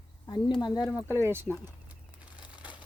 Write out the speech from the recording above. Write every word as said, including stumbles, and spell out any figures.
అన్ని మందార మొక్కలు వేసిన.